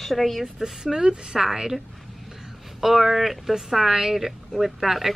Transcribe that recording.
Should I use the smooth side or the side with that